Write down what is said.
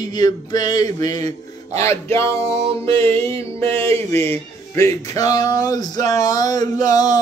You, baby. I don't mean maybe, because I love.